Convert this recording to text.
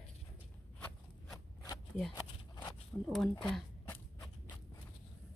เดี๋ยว อ่อนๆ จ้ะ